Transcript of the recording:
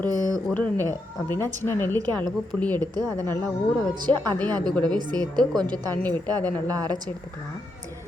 ஒரு அப்படின்னா சின்ன நெல்லிக்காய் அளவு புளி எடுத்து அதை நல்லா ஊற வச்சு அதையும் அது கூடவே சேர்த்து கொஞ்சம் தண்ணி விட்டு அதை நல்லா அரைச்சி எடுத்துக்கலாம்.